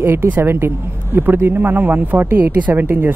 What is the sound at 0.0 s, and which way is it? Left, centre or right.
Speech, right.